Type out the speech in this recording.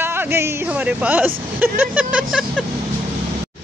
आ गई हमारे पास।